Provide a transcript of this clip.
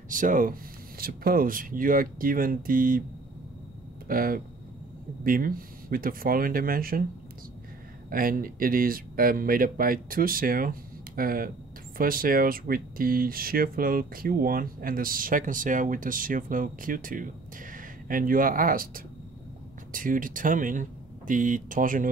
So, suppose you are given the beam with the following dimension, and it is made up by two cells. The first cell with the shear flow Q1 and the second cell with the shear flow Q2. And you are asked to determine the torsional